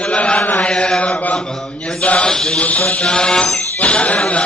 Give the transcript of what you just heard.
Kulala naye Baba, nyesa.